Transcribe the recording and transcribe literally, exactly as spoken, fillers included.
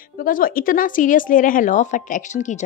Because वो इतना serious ले रहे हैं law of attraction की।